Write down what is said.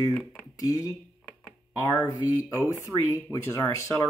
To DRV03, which is our